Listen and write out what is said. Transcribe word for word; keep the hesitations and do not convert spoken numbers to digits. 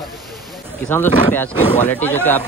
किसान दोस्तों प्याज की क्वालिटी जो कि आप।